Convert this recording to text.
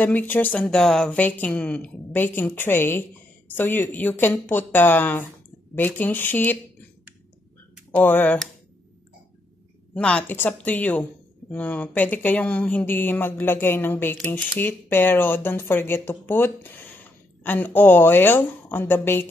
The mixtures on the baking tray. So you can put a baking sheet or not. It's up to you. No, pwede kayong hindi maglagay ng baking sheet, pero don't forget to put an oil on the baking.